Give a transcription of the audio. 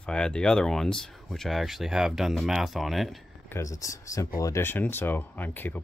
If I add the other ones, which I actually have done the math on it because it's simple addition, so I'm capable.